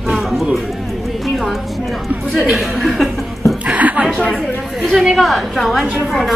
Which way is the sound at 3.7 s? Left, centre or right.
Right.